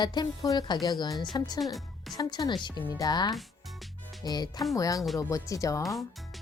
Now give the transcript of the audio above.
템플 가격은 3,000원씩입니다. 예, 탑 모양으로 멋지죠.